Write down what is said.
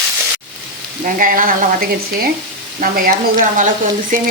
வெங்காயம்லாம் நல்லா வதக்கிடுச்சு. நம்ம 200 கிராம் அளவுக்கு வந்து சேமியா.